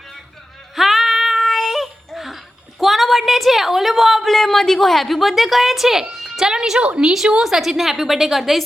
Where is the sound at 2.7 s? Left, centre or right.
Centre.